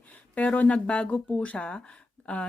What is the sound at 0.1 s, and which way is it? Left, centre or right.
Speech, left.